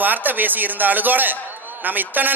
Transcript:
வார்த்தை பேசி இருந்தாலும் கூட நம்ம இத்தனை.